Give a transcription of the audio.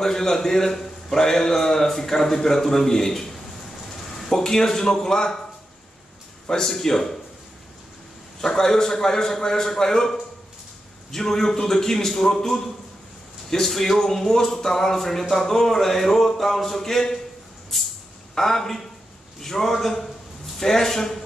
Da geladeira para ela ficar na temperatura ambiente. Pouquinho antes de inocular, faz isso aqui, ó. Chacoalhou, chacoalhou, chacoalhou, chacoalhou. Diluiu tudo aqui, misturou tudo. Resfriou o mosto, tá lá no fermentador, aerou, tal, não sei o que. Abre, joga, fecha.